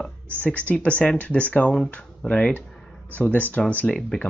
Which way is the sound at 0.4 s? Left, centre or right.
Left.